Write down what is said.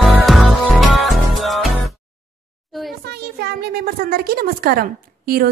Sai family members అందరికీ నమస్కారం. ఈరోజు.